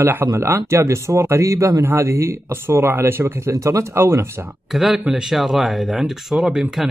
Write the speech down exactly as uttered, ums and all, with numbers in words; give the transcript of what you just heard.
لاحظنا الآن جاب لي صور قريبة من هذه الصورة على شبكة الإنترنت أو نفسها. كذلك من الأشياء الرائعة إذا عندك صورة بإمكانك.